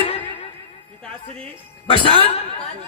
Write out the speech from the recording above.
Basant.